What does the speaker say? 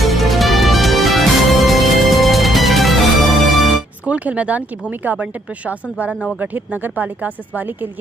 School खेल मैदान की भूमि का आवंटन प्रशासन द्वारा नवगठित नगर पालिका सिसवाली के लिए।